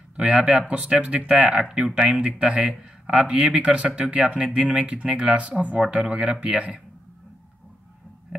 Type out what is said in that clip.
तो यहाँ पे आपको स्टेप्स दिखता है, एक्टिव टाइम दिखता है। आप ये भी कर सकते हो कि आपने दिन में कितने glass of water वगैरह पिया है।